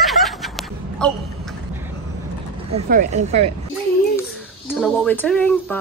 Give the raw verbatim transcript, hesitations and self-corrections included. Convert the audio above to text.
Oh. And throw it, and then throw it. Don't know what we're doing, but.